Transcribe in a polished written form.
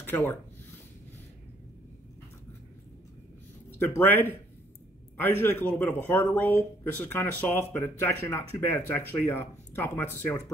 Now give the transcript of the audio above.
Killer. The bread, I usually like a little bit of a harder roll. This is kind of soft, but it's actually not too bad. It's actually complements the sandwich.